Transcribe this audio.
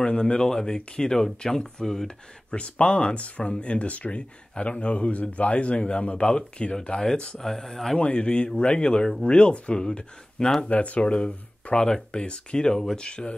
We're in the middle of a keto junk food response from industry. I don't know who's advising them about keto diets. I want you to eat regular, real food, not that sort of product-based keto, which